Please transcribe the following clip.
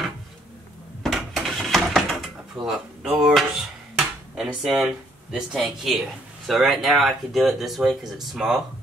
I pull up the doors, and it's in this tank here. So right now I could do it this way because it's small.